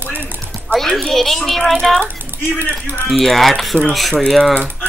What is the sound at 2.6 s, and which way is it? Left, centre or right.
Speech, right.